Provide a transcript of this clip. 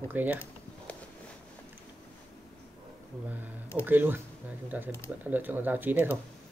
Ok nhé. Và ok luôn. Đấy, chúng ta sẽ vẫn lựa chọn con dao 9 này thôi.